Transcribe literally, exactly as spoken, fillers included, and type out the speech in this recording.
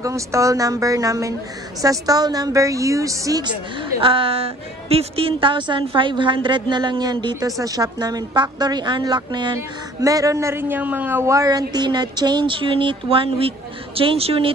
Stall number namin. Sa stall number U six, uh, fifteen thousand five hundred na lang yan dito sa shop namin. Factory unlock na yan. Meron na rin yung mga warranty na change unit, one week, change unit.